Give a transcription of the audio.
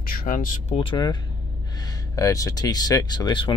Transporter. It's a T6, so this one